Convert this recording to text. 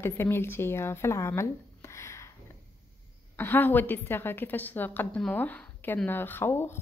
زميلتي في العمل. ها هو ال dessert كيفاش قدموه، كان خوخ.